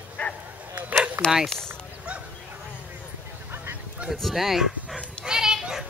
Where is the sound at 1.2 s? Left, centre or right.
Right.